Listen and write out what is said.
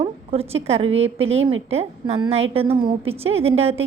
കുറച്ച് കറിവേപ്പിലയും ഇട്ട് നന്നായിട്ടൊന്ന് മൂപ്പിച്ച് ഇതിന്റെ അകത്തേക്ക്.